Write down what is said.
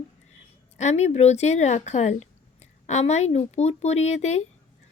আমি ব্রজের রাখাল, আমায় নূপুর পরিয়ে দে।